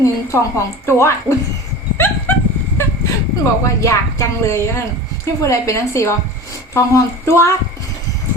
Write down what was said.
ท้องฮ้องจ๊วก บอกว่าอยากจังเลยนั่น มีผู้ใดเป็นจั่งซี้บ่ ท้องฮ้องจ๊วก